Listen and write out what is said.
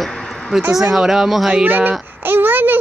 Entonces ahora vamos a ir a...